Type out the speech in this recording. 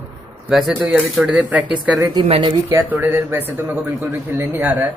वैसे तो ये अभी थोड़ी देर प्रैक्टिस कर रही थी, मैंने भी किया थोड़ी देर। वैसे तो मेरे को बिल्कुल भी खेलने नहीं आ रहा है।